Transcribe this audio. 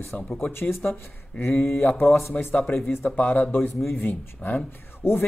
Para o cotista, e a próxima está prevista para 2020. Né? O